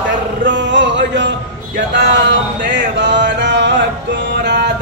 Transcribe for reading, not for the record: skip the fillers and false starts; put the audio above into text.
रोज यतां देवानां.